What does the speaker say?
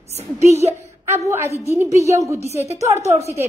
Biyya aboo ati diini biyyaan guddiseete tortorsite.